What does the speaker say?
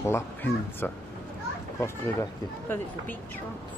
La Pinta. Costa Adeje. Because it's a beachfront.